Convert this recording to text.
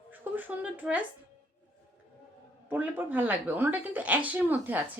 খুব সুন্দর ড্রেস, পরলে পর ভালো লাগবে। ওনাটা কিন্তু অ্যাশের মধ্যে আছে।